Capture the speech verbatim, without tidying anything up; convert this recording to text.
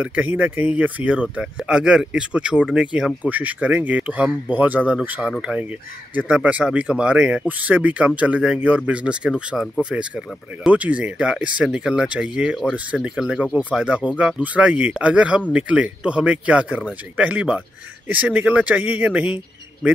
कहीं ना कहीं ये फियर होता है, अगर इसको छोड़ने की हम कोशिश करेंगे तो हम बहुत ज़्यादा नुकसान उठाएंगे। जितना पैसा अभी कमा रहे हैं उससे भी कम चले जाएंगे और बिजनेस के नुकसान को फेस करना पड़ेगा। दो चीज़ें हैं, क्या इससे निकलना चाहिए और इससे निकलने का कोई फ़ायदा होगा? दूसरा ये, अगर हम निकले तो हमें क्या करना चाहिए। पहली बात, इससे निकलना चाहिए या नहीं?